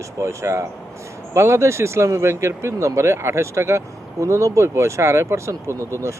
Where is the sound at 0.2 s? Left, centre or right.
Right.